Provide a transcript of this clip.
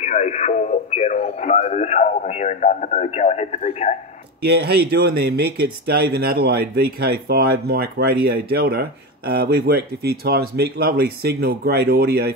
K4 General Motors, Holden here in Bundaberg. Go ahead to VK. Yeah, how you doing there, Mick? It's Dave in Adelaide, VK5 Mike Radio Delta. We've worked a few times, Mick. Lovely signal, great audio.